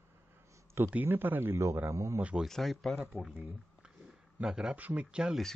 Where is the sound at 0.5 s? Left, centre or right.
Right.